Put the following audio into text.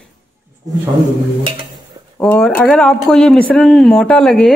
और अगर आपको ये मिश्रण मोटा लगे।